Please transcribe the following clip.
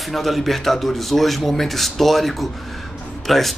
Final da Libertadores hoje, momento histórico para a